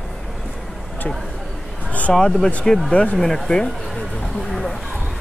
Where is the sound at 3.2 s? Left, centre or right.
Centre.